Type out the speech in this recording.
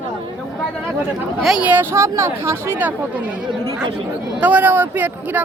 এই এসব না খাসি দেখো তুমি তো, ওই পেট কিরা।